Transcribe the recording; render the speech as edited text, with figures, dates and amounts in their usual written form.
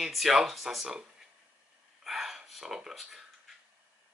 Inițial, stai să-l opresc.